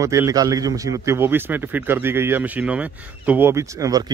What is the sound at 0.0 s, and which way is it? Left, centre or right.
A man's voice, centre.